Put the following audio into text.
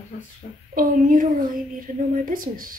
You don't really need to know my business.